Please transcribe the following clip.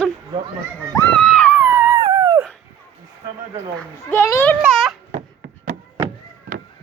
Yapma sen. İstemeden olmuş. Geleyim mi?